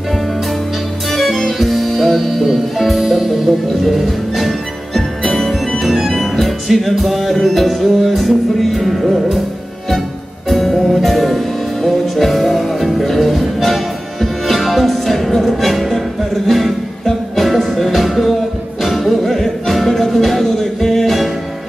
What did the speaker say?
Tanto, tanto como yo. Sin embargo, yo he sufrido mucho, mucho más que vos. No sé por qué te perdí, tampoco sé cuándo fue, pero a tu lado dejé.